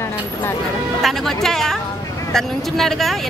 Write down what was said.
అని అంటున్నారు మేడం. తనకు వచ్చాయా? తను నుంచున్నాడుగా.